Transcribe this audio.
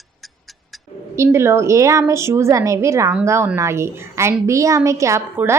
ఇందులో ఏ ఆమె షూస్ అనేవి రాంగ్గా ఉన్నాయి అండ్ బి ఆమె క్యాప్ కూడా.